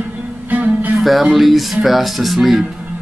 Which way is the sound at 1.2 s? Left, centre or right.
Centre.